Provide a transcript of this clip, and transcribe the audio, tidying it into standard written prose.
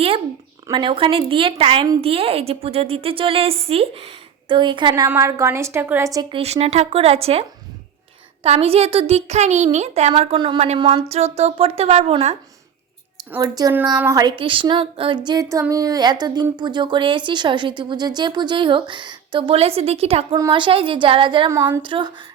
দিয়ে মানে ওখানে দিয়ে টাইম দিয়ে এই যে পুজো দিতে চলে এসেছি। তো এখানে আমার গণেশ ঠাকুর আছে, কৃষ্ণ ঠাকুর আছে। তো আমি যেহেতু দীক্ষা নিইনি, তাই আমার কোনো মানে মন্ত্র তো পড়তে পারবো না, ওর জন্য আমার হরে কৃষ্ণ যেহেতু আমি এতদিন পুজো করে এসেছি, সরস্বতী পুজো যে পুজোই হোক, তো বলেছে দেখি ঠাকুরমশাই যে যারা যারা মন্ত্র।